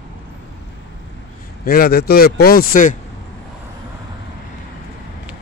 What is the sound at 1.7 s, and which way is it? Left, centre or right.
A man's voice, left.